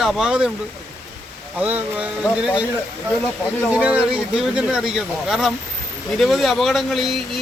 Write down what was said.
അപാകതയുണ്ട്. അത് എഞ്ചിനീയറെ അറിയിക്കുന്നത്. കാരണം നിരവധി അപകടങ്ങൾ ഈ